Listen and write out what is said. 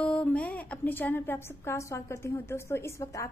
तो मैं अपने चैनल पर आप सबका स्वागत करती हूँ। दोस्तों, इस वक्त आप